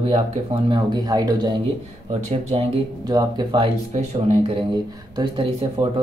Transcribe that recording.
भी आपके फ़ोन में होगी हाइड हो जाएंगी और छिप जाएंगी, जो आपके फाइल्स पे शो नहीं करेंगी। तो इस तरीके से फ़ोटो।